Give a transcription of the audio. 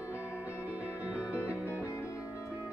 (no speech)